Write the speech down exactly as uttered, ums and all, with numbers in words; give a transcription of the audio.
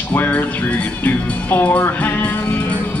Square through your two forehands.